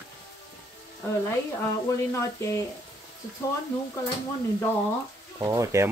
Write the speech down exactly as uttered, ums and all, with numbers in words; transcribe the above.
Ờ lấy ờ ô li nó chè số nu có lấy món nửa đó. Ồ, chè.